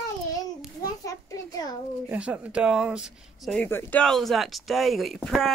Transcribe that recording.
Dress up the dolls. Dress up the dolls. So you've got your dolls out today, you've got your